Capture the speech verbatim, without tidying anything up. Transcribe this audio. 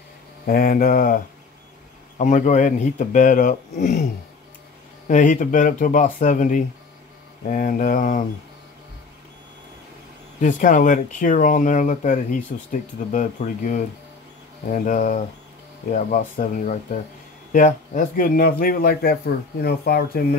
And uh, I'm gonna go ahead and heat the bed up. And heat the bed up to about seventy, and um, just kinda let it cure on there. Let that adhesive stick to the bed pretty good. And uh, yeah, about seventy right there. Yeah, that's good enough. Leave it like that for, you know, five or ten minutes.